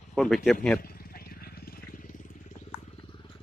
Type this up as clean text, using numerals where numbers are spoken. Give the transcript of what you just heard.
คนไปเก็บเห็ด